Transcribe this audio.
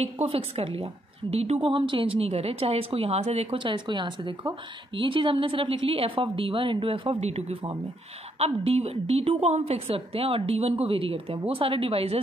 एक को फिक्स कर लिया, D2 को हम चेंज नहीं कर रहे, चाहे इसको यहाँ से देखो चाहे इसको यहाँ से देखो। ये चीज़ हमने सिर्फ लिख ली f of d1 into f of d2 की फॉर्म में। अब D2 को हम फिक्स रखते हैं और D1 को वेरी करते हैं, वो सारे डिवाइजर्स।